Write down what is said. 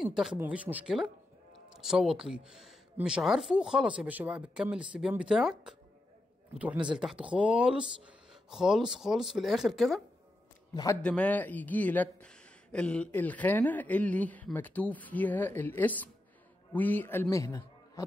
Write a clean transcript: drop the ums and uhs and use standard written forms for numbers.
انتخبه مفيش مشكلة، صوت ليه. مش عارفه خلاص يا باشا بقى بتكمل الاستبيان بتاعك وتروح نازل تحت خالص خالص خالص في الآخر كده لحد ما يجي لك الخانة اللي مكتوب فيها الاسم والمهنة.